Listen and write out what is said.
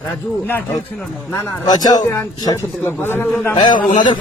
না, কেউ ছিল না। আচ্ছা, 60-70 লাখ। হ্যাঁ, ওনাদের।